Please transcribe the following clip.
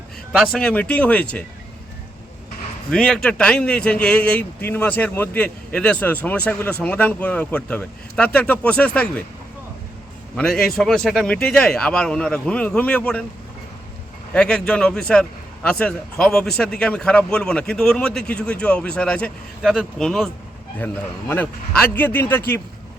তার সঙ্গে মিটিং হয়েছে, তিনি একটা টাইম দিয়েছেন যে এই এই 3 মাসের মধ্যে এদের সমস্যাগুলো সমাধান করতে হবে। তার তো একটা প্রসেস থাকবে, মানে এই সমস্যাটা মিটে যায়, আবার ওনারা ঘুমিয়ে ঘুমিয়ে পড়েন। এক একজন অফিসার আছে, সব অফিসার দিকে আমি খারাপ বলবো না, কিন্তু ওর মধ্যে কিছু কিছু অফিসার আছে যাদের কোনো ধ্যান ধারণা, মানে আজকের দিনটা কি।